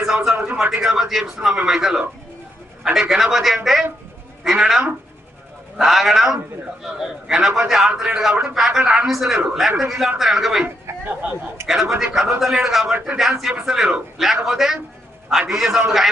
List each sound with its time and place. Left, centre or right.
0.0 s a man's voice: centre
11.2 s speech: right
11.7 s a man's voice: centre